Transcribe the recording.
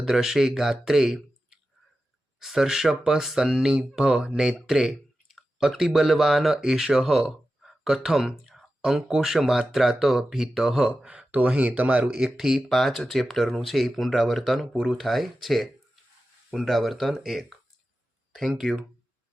સદૃશે ગાત્રે સર્ષપસન્નિભ નેત્રે અતિબલવાન એષઃ કથમ અંકુશમાત્રાત ભીતઃ. તો અહીં તમારું 1થી 5 ચેપ્ટરનું છે એ પુનરાવર્તન પૂરું થાય છે. પુનરાવર્તન 1. Thank you.